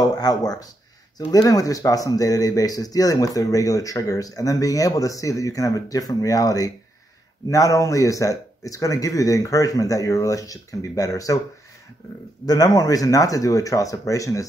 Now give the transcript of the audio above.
How it works. So living with your spouse on a day-to-day basis, dealing with the regular triggers, and then being able to see that you can have a different reality, not only is that it's going to give you the encouragement that your relationship can be better. So the number one reason not to do a trial separation is